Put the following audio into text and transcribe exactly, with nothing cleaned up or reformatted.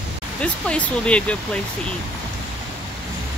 This place will be a good place to eat.